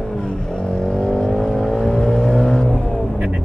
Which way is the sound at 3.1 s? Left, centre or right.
Right.